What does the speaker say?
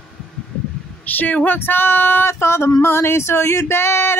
She works hard for the money, so you'd better.